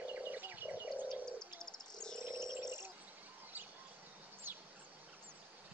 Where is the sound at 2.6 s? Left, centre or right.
Right.